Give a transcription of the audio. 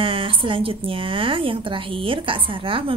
Nah, selanjutnya yang terakhir Kak Sarah.